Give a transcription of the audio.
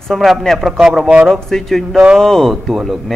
សម្រាប់អ្នកប្រកបរបររកស៊ីជួញដូរទោះលោក។